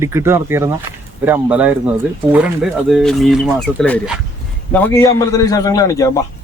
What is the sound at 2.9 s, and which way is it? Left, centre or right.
A man's voice, centre.